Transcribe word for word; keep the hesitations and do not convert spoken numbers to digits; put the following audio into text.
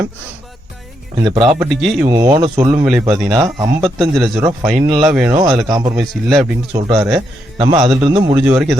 இந்த ப்ராப்பர்ட்டிக்கு இவங்க ஓனர் சொல்லும் விலை பார்த்தீங்கன்னா ஐம்பத்தஞ்சு லட்ச ரூபா ஃபைனலாக வேணும், அதில் காம்ப்ரமைஸ் இல்லை அப்படின்னு சொல்கிறாரு. நம்ம அதிலிருந்து முடிஞ்ச வரைக்கும்.